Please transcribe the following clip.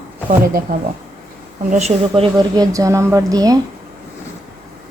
পরে দেখাবো। আমরা শুরু করি বর্গীয় জ নাম্বার দিয়ে।